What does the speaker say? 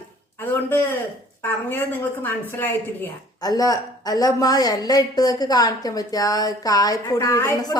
അതുകൊണ്ട് പറഞ്ഞത് നിങ്ങൾക്ക് മനസ്സിലായിട്ടില്ല. അല്ല അല്ല അമ്മ, എല്ലാം ഇട്ടതൊക്കെ കാണിക്കാൻ പറ്റിയ ആ കായപ്പൊടി ഇടുന്ന. കായപ്പൊടി.